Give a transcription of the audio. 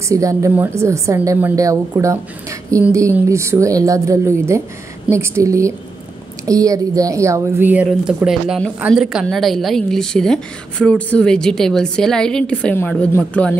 ಇದೆ, ಅಂದರೆ Sunday Monday ಅವು ಕೂಡ ಹಿಂದಿ ಇಂಗ್ಲೀಷು ಎಲ್ಲದರಲ್ಲೂ ಇದೆ. ನೆಕ್ಸ್ಟ್ ಇಲ್ಲಿ ಇಯರ್ ಇದೆ, ಯಾವ ಇಯರ್ ಅಂತ ಕೂಡ ಎಲ್ಲಾನು, ಅಂದರೆ ಕನ್ನಡ ಇಲ್ಲ, ಇಂಗ್ಲೀಷ್ ಇದೆ. ಫ್ರೂಟ್ಸು ವೆಜಿಟೇಬಲ್ಸು ಎಲ್ಲ ಐಡೆಂಟಿಫೈ ಮಾಡ್ಬೋದು ಮಕ್ಕಳು.